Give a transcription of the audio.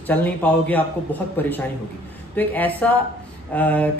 चल नहीं पाओगे, आपको बहुत परेशानी होगी। तो एक ऐसा